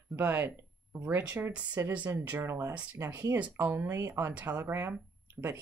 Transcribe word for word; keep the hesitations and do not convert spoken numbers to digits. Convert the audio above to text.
But Richard Citizen Journalist, now he is only on Telegram, but